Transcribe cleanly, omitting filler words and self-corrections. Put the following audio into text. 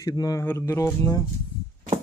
Вхідною гардеробною.